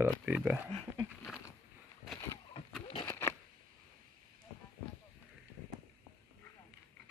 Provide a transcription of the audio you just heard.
Be.